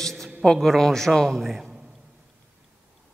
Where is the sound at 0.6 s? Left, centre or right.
Centre.